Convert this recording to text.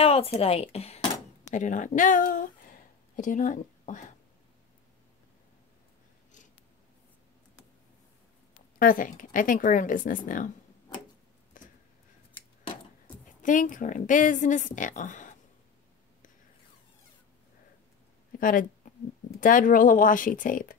All tonight. I do not know. I do not know. I think we're in business now. I think we're in business now. I got a dud roll of washi tape.